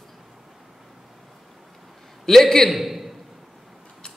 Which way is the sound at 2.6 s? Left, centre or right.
Centre.